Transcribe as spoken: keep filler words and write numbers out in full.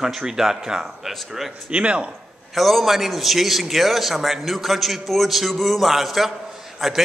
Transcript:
Country dot com. That's correct. Email them. Hello, my name is Jason Garris. I'm at New Country Ford Subaru Mazda. I've been